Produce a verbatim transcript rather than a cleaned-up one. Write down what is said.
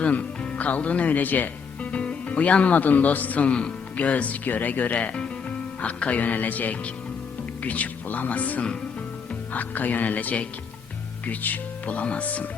Kaldın öylece. Uyanmadın dostum göz göre göre. Hakka yönelecek güç bulamazsın. Hakka yönelecek güç bulamazsın.